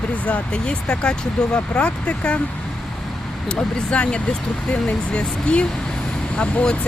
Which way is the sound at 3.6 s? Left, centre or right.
Left.